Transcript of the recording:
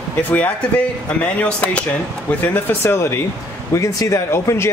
If we activate a manual station within the facility, we can see that OpenGIS